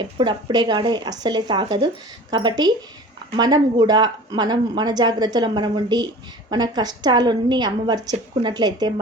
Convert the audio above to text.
ఎప్పుడప్పుడే కాడే అస్సలే తాకదు. కాబట్టి మనం కూడా మన జాగ్రత్తలో మనం ఉండి మన కష్టాలన్నీ అమ్మవారు చెప్పుకున్నట్లయితే.